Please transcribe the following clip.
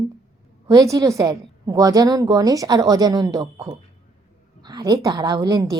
হয়েছিল স্যার, গজানন গণেশ আর অজানন দক্ষ। আরে তারা হলেন।